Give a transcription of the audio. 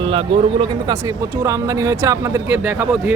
গরুগুলো কিন্তু কাছে প্রচুর আমদানি হয়েছে, আপনাদেরকে দেখাবো ধীরে।